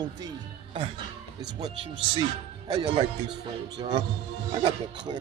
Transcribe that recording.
Is what you see. How you like these frames, y'all? I got the clear.